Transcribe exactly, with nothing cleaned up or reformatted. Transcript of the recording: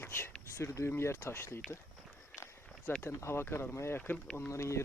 İlk sürdüğüm yer taşlıydı. Zaten hava kararmaya yakın onların yeri.